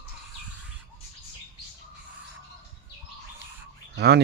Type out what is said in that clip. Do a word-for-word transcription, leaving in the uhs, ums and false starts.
เอา